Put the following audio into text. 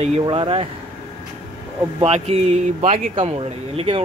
ये उड़ा रहा है और बाकी कम उड़ रही है, लेकिन।